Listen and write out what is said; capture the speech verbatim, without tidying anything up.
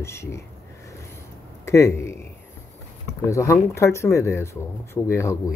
씨. 오케이. 그래서 한국 탈춤에 대해서 소개하고.